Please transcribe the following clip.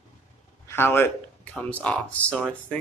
how it comes off. So I think